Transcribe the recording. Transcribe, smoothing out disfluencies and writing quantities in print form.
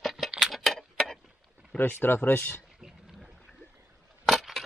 Fresh tra fresh.